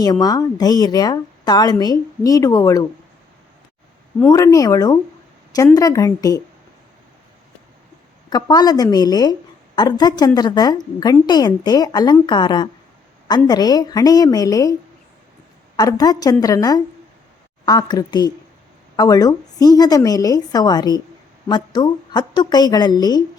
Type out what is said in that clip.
ನಿಯಮ, ಧೈರ್ಯ, ತಾಳ್ಮೆ ನೀಡುವವಳು. ಮೂರನೆಯವಳು ಚಂದ್ರಘಂಟೆ. ಕಪಾಲದ ಮೇಲೆ ಅರ್ಧ ಚಂದ್ರದ ಗಂಟೆಯಂತೆ ಅಲಂಕಾರ, ಅಂದರೆ ಹಣೆಯ ಮೇಲೆ ಅರ್ಧ ಚಂದ್ರನ ಆಕೃತಿ. ಅವಳು ಸಿಂಹದ ಮೇಲೆ ಸವಾರಿ ಮತ್ತು 10 ಕೈಗಳಲ್ಲಿ.